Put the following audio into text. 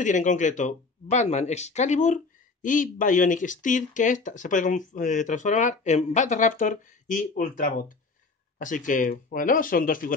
Tiene en concreto Batman Excalibur y Bionic Steed, que se puede transformar en Bat Raptor y Ultrabot. Así que, bueno, son dos figuras.